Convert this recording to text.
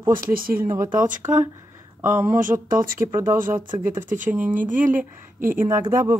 После сильного толчка может толчки продолжаться где-то в течение недели, и иногда бывает.